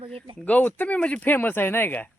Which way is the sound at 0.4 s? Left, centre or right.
Left.